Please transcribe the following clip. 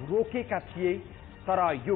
रोकेका थिए, तर यो।